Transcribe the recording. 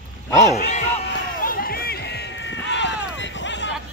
Oh.